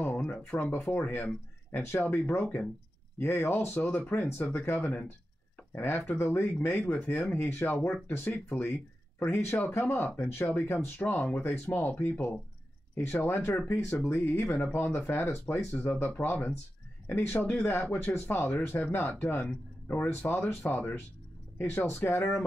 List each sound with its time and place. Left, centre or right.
0.0 s a sound: left
0.8 s speech: left
8.3 s speech: centre
9.2 s speech: left